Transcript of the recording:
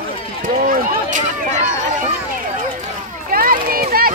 Keep going. Go, Diva.